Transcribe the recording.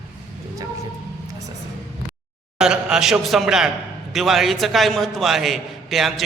असं असं. तर अशोक सम्राट, दिवाळीचं काय महत्त्व आहे ते आमचे.